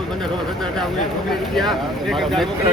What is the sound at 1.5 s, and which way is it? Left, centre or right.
Speech, centre.